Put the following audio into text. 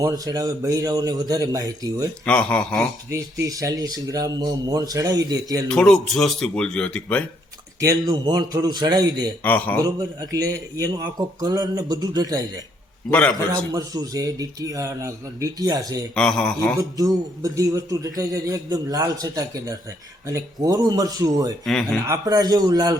મોણ ચડાવે, બૈરાઓને વધારે માહિતી હોય. હા હા હા 30થી 40 ગ્રામ મોણ ચડાવી દે તેલ. થોડુંક જોશથી બોલજો અતિકભાઈ. તેલનું મોણ થોડું ચડાવી દે. હા, હા. બરોબર, એટલે એનો આખો કલર ને બધું દટાઈ જાય. ખરાબ મરચું છે, ડીટીયા છે, હા, હા, એ બધું બધી વસ્તુ દટાઈ જાય, એકદમ લાલ ચટાકેદાર થાય. અને કોરું મરચું હોય અને આપણા જેવું લાલ.